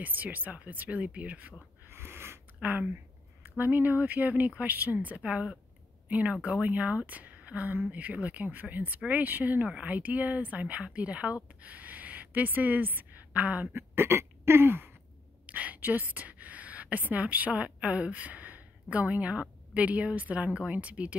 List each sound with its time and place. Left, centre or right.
0.0 s speech: right
1.9 s snort: right
2.6 s a woman's voice: right
15.4 s a woman's voice: right